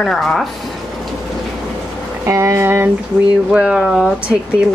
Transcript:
Burner off, and we will take the